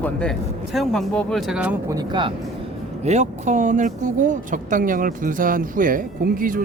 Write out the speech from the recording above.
건데 사용 방법을 제가 한번 보니까 에어컨을 끄고 적당량을 분사한 후에 공기